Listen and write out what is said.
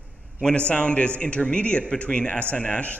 When a sound is intermediate between S and Esh,